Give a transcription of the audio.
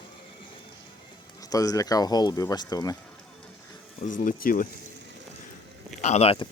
Хтось злякав голубів, бачите, вони злетіли. А давайте.